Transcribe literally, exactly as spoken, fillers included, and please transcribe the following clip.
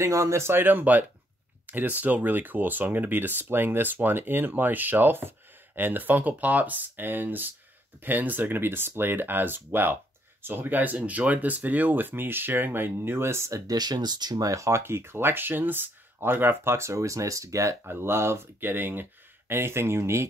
On this item, but it is still really cool. So I'm gonna be displaying this one in my shelf, and the Funko Pops and the pins, they're gonna be displayed as well. So I hope you guys enjoyed this video with me sharing my newest additions to my hockey collections. Autographed pucks are always nice to get. I love getting anything unique.